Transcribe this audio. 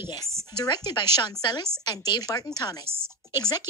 Directed by Sean Sellis and Dave Barton Thomas. Executive.